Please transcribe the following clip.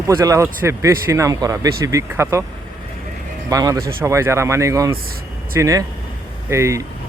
উপজেলা হচ্ছে বেশি নাম করা, বেশি বিখ্যাত। বাংলাদেশের সবাই যারা মানিকগঞ্জ চিনে এই